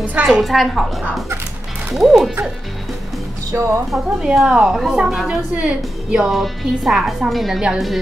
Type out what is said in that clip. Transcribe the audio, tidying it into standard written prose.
主餐好了。好。哦，这好特别哦！它上面就是有披萨，上面的料就是。